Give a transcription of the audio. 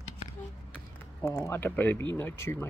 Oh, the baby, no chew my.